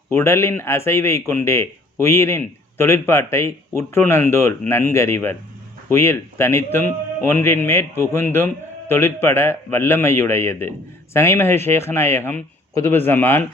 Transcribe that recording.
உடலின் அசைவை கொண்டே உயிரின் தொழிற்பாட்டை உற்றுணர்ந்தோர் நன்கறிவர். உயிர் தனித்தும் ஒன்றின் மேற் புகுந்தும் தொழிற்பட வல்லமையுடையது. சங்கைமிகு ஷேഖ்நாயகம் குதுபுஸ்ஸமான்.